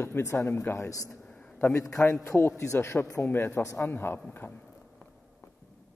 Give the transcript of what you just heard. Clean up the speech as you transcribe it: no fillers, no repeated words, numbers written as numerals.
Mit seinem Geist, damit kein Tod dieser Schöpfung mehr etwas anhaben kann.